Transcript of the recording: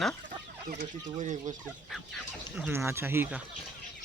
ना? तो का तिथं वर एक बसले. अच्छा, ही का?